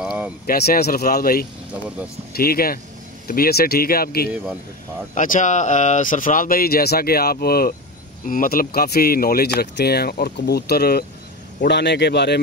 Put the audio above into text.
कैसे हैं सरफराज भाई? ज़बरदस्त। ठीक है, तबीयत से ठीक है आपकी? अच्छा सरफराज भाई, जैसा कि आप मतलब काफ़ी नॉलेज रखते हैं और कबूतर उड़ाने के बारे में।